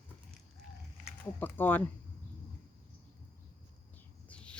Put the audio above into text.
อุปกรณ์